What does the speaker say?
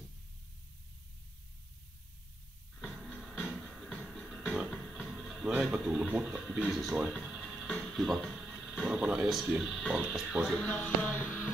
No eipä tullut, mutta biisi soi. Hyvä. Voidaan panna eskiin palata tästä pois.